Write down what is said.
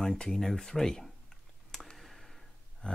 1903.